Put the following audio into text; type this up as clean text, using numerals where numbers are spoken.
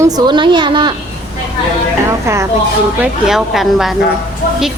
10 เนาะเฮียเนาะ เอาค่ะ ไปกินก๋วยเตี๋ยวกันบาดนี้พี่